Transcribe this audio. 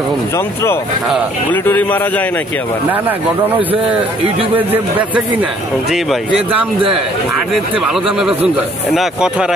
যন্ত্র। হ্যাঁ। গুলি টুলি মারা যায় নাকি আবার? না না, ঘটনা হয়েছে ইউটিউবে যে বেচে কিনা, জি ভাই, যে দাম দেয় আটের চেয়ে ভালো দামে বেচন যায়। না, কথা।